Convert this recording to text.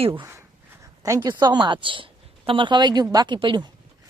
Thank you so much. તમારે ખવાઈ ગયું, બાકી પડ્યું?